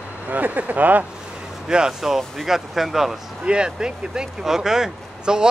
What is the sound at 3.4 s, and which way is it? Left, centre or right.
Speech, centre.